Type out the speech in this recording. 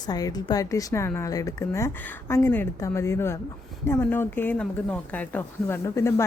സൈഡിൽ പാർട്ടീഷനാണ് ആളെടുക്കുന്നത്, അങ്ങനെ എടുത്താൽ മതി എന്ന് പറഞ്ഞു. ഞാൻ പറഞ്ഞു ഓക്കെ നമുക്ക് നോക്കാം കേട്ടോ എന്ന് പറഞ്ഞു. പിന്നെ.